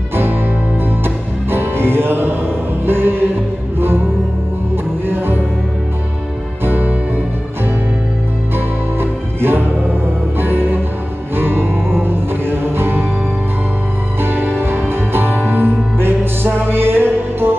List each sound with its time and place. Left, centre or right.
0.1 s music: right
5.0 s music: right
6.6 s music: right
8.5 s music: right
14.2 s music: right